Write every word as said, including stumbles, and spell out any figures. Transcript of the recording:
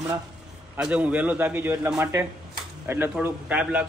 હમણાં આજે હું વહેલો જાગી ગયો એટલા માટે, એટલે થોડુંક ટાઈમ લાગશે.